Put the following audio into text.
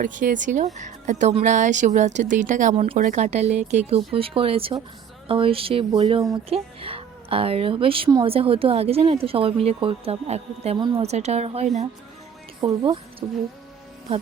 খেয়েছিল। আর তোমরা শিবরাত্রির দিনটা কেমন করে কাটালে, কে কে উপোস করেছো অবশ্যই বলো আমাকে। আর বেশ মজা হতো আগে, জানো তো, সবাই মিলে করতাম। এখন তেমন মজাটা আর হয় না, কী করবো তবু।